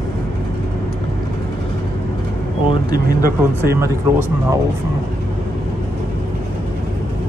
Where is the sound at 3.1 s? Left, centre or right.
Right.